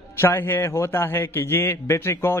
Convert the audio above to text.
चाहिए होता है कि ये बैटरी को।